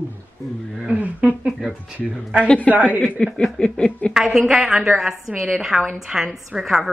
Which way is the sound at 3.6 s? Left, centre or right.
Centre.